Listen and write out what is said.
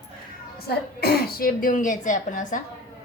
असा शेप देऊन घ्यायचा आहे आपण असा.